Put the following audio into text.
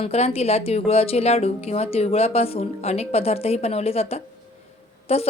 संक्रांतीला तिळगुळाचे लाडू किंवा तिळगुळापासून अनेक पदार्थही बनवले जातात. तसं.